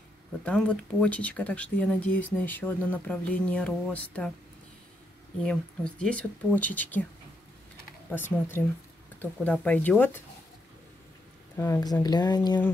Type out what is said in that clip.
Вот там вот почечка, так что я надеюсь на еще одно направление роста. И вот здесь вот почечки. Посмотрим, кто куда пойдет. Так, заглянем.